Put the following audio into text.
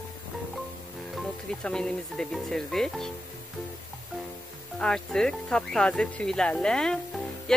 Multivitaminimizi de bitirdik. Artık taptaze tüylerle.